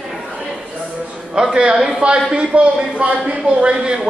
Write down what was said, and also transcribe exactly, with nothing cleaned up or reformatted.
Okay, I need five people. Need five people. Raise your hand.